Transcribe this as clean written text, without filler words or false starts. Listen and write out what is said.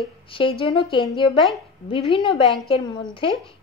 সেই জন্য কেন্দ্রীয় ব্যাংক বিভিন্ন ব্যাংকের মধ্যে।